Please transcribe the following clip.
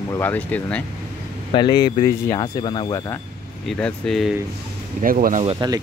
Murwara station है। पहले ये ब्रिज यहाँ से बना हुआ था, इधर से इधर को बना हुआ था, लेकिन।